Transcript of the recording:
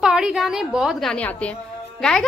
पहाड़ी गाने बहुत गाने आते हैं, गाएगा?